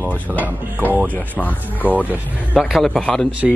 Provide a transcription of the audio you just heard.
Alloys for them. Gorgeous, man. Gorgeous. That caliper hadn't seen.